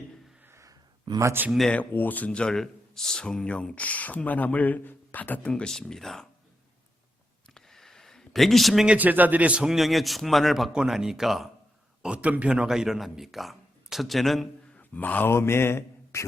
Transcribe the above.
마침내 오순절 성령 충만함을 받았던 것입니다. 120명의 제자들이 성령의 충만을 받고 나니까 어떤 변화가 일어납니까? 첫째는 마음의